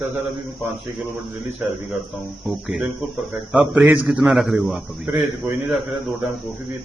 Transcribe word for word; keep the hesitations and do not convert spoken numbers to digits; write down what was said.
Sir, अभी मैं पाँच छह किलोमीटर डेली सैर भी करता हूँ। ओके। बिल्कुल परफेक्ट। अब परहेज कितना रख रहे हो आप अभी? परहेज कोई नहीं रख रहे, दो टाइम कॉफी भी।